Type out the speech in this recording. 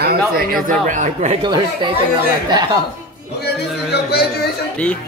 Is it like regular steak and a letdown? Okay, this is your graduation.